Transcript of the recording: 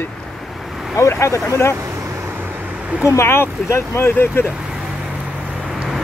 أول حاجة تعملها يكون معاك إزازة مية زي كده.